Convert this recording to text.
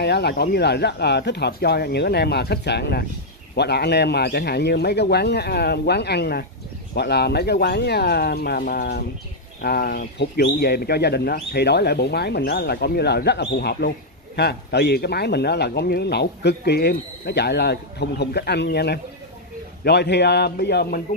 Là cũng như là rất là thích hợp cho những anh em mà khách sạn nè, hoặc là anh em mà chẳng hạn như mấy cái quán ăn nè, hoặc là mấy cái quán mà phục vụ về mà cho gia đình đó, thì đối lại bộ máy mình đó là cũng như là rất là phù hợp luôn ha. Tại vì cái máy mình đó là cũng như nổ cực kỳ êm, nó chạy là thùng thùng cách âm nha anh em. Rồi thì bây giờ mình cũng.